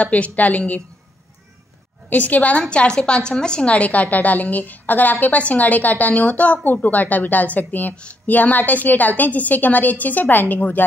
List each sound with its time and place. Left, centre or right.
0.0 s a woman's voice: left
2.0 s a woman's voice: left